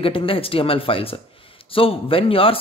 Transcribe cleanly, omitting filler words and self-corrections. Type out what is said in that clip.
Getting the HTML files. So when your